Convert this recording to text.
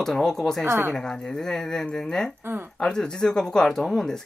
の大久保選手的な感じで、全然全然ね、ある程度実力は僕はあると思うんです。